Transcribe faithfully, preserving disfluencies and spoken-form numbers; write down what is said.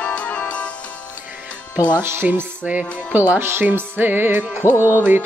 Plašim se, plašim se, COVID.